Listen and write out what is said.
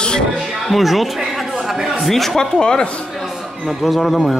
Tamo junto. 24 horas. Nas 2 horas da manhã.